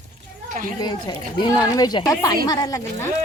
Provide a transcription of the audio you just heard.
Veg आहे, मी non veg आहे. पाणी मारायला लागेल ना.